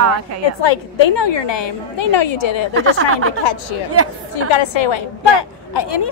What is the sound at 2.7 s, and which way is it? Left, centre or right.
A woman's voice, right.